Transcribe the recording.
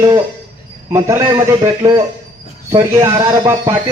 मंत्रालयामध्ये भेटलो, स्वर्गीय RR Patil.